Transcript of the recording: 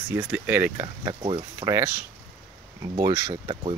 Если Эрика такой fresh, больше такой.